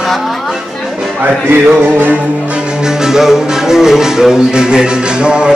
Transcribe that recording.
I feel the world closing in.